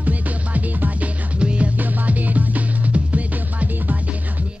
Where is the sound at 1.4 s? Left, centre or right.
Right.